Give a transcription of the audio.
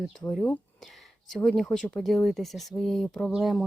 Творю. Сьогодні хочу поділитися своєю проблемою.